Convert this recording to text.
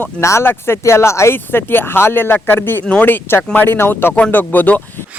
4 ಸತಿ ಅಲ್ಲ 5 ಸತಿ ಹಾಲೆಲ್ಲ ಕರ್ದಿ ನೋಡಿ ಚೆಕ್ ಮಾಡಿ ನಾವು ತಗೊಂಡೋಗ್ಬೋದು.